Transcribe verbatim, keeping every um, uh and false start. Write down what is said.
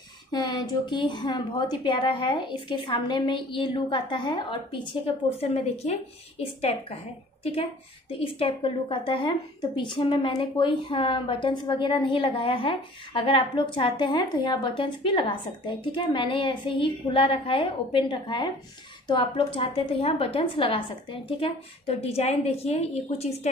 जो कि बहुत ही प्यारा है। इसके सामने में ये लुक आता है और पीछे के पोर्शन में देखिए इस टाइप का है, ठीक है। तो इस टाइप का लुक आता है। तो पीछे में मैंने कोई बटन्स वगैरह नहीं लगाया है। अगर आप लोग चाहते हैं तो यहाँ बटन्स भी लगा सकते हैं, ठीक है। मैंने ऐसे ही खुला रखा है, ओपन रखा है, तो आप लोग चाहते हैं तो यहाँ बटन्स लगा सकते हैं, ठीक है। तो डिज़ाइन देखिए ये कुछ इस टाइप।